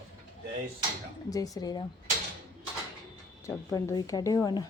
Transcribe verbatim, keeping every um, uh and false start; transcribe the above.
જય શ્રી રામ. જય શ્રી રામ. ચોક પણ ધોઈ કાઢ્યો અને.